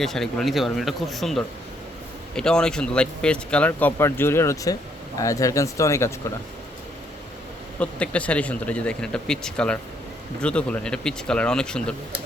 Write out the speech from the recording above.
এই শাড়িগুলো নিতে পারবেন। এটা খুব সুন্দর, এটা অনেক সুন্দর, light paste colour, copper জরি আর হচ্ছে ঝাড়খান্ড স্টোনে কাজ করা। প্রত্যেকটা শাড়ি সুন্দর। এই যে দেখেন, এটা পিচ কালার, দ্রুত খোলেন, এটা পিচ কালার, অনেক সুন্দর।